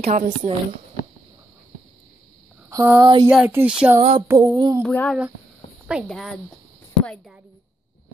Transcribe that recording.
Thomas now. Boom, brother. My dad. My daddy.